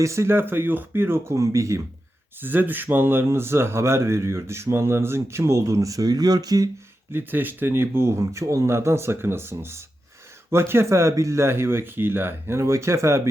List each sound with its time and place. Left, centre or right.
0.0 s speech: right
0.3 s speech: right
2.4 s speech: right
7.1 s speech: right
8.2 s speech: right